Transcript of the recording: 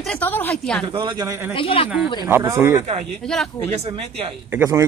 Entre todos los haitianos. Entre todos los haitianos, en la Ellos la cubren. esquina, En la entrada de la calle, Ellos la cubren. Ella se mete ahí. Es que son.